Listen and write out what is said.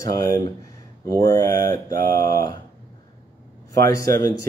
Time, and we're at 5:17.